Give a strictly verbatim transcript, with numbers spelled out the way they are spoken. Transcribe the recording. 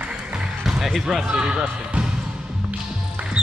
Hey, he's rusty. He's rusty.